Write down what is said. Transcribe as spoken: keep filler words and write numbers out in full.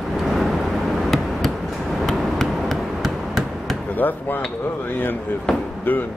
So that's why the other end is, is doing.